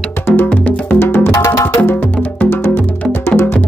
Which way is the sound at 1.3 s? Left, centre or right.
Left.